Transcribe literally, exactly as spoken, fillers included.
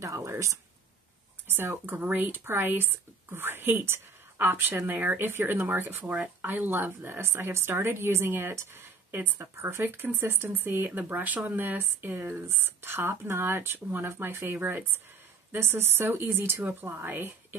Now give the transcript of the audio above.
dollars. So great price, great option there if you're in the market for it. I love this. I have started using it. It's the perfect consistency. The brush on this is top notch, one of my favorites. This is so easy to apply.